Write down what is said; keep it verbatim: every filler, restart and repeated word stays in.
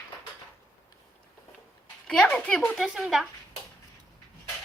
그냥 배틀 못했습니다.